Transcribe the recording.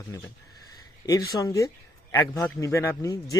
নেবেন। এর সঙ্গে এক ভাগ নেবেন আপনি যে।